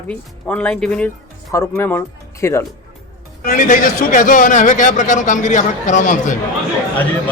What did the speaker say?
Online TV news, Farooq Memon, Kheralu. થઈ છે, શું કહેશો અને હવે કયા પ્રકારનું કામગીરી આપણે કરવામાં આવશે? આજે.